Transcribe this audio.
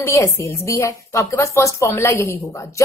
भी है, सेल्स भी है, तो आपके पास फर्स्ट फॉर्मूला यही होगा।